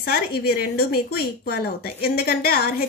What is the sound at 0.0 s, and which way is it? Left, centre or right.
A woman's voice, left.